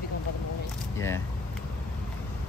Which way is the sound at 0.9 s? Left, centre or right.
Centre.